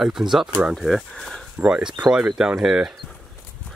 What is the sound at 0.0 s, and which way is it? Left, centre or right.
Speech, centre.